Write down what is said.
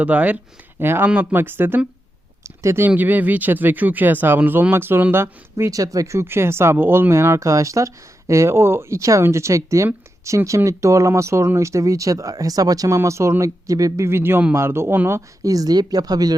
Dair anlatmak istedim. Dediğim gibi WeChat ve QQ hesabınız olmak zorunda. WeChat ve QQ hesabı olmayan arkadaşlar o 2 ay önce çektiğim Çin kimlik doğrulama sorunu, işte WeChat hesap açamama sorunu gibi bir videom vardı. Onu izleyip yapabilir.